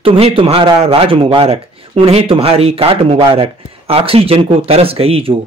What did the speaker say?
तुम्हें तुम्हारा राज मुबारक, उन्हें तुम्हारी काट मुबारक। ऑक्सीजन को तरस गई जो।